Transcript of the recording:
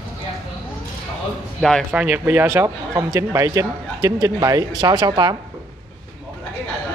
Rồi, Phan Nhật Bida Shop 0979 997 668.